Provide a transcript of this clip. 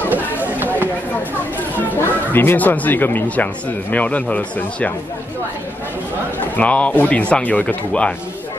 里面算是一个冥想室，没有任何的神像。然后屋顶上有一个图案。